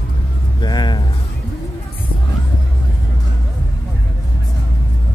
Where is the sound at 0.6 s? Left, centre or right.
Centre.